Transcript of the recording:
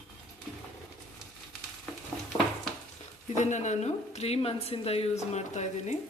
ಇದನ್ನು ನಾನು 3 ಮಂತ್ಸಿಂದ ಯೂಸ್ ಮಾಡ್ತಾ ಇದ್ದೀನಿ.